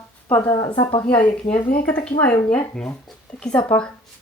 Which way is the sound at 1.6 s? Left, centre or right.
Left.